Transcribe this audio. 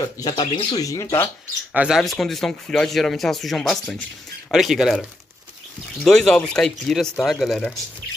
Já tá bem sujinho, tá? As aves, quando estão com filhote, geralmente elas sujam bastante. Olha aqui, galera. Dois ovos caipiras, tá, galera?